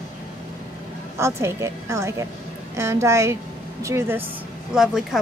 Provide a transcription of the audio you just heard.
I'll take it. I like it. And I drew this lovely couple.